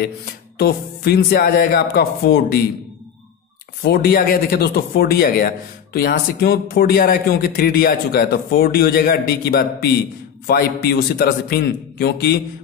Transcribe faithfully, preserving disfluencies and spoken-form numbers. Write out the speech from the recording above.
तो फिर से आ जाएगा आपका four D, four D आ गया। देखिए दोस्तों फोर डी आ गया, तो यहां से क्यों फोर डी आ रहा है, क्योंकि थ्री डी आ चुका है, तो फोर डी हो जाएगा, डी की बात P, five P, उसी तरह से फिर क्योंकि।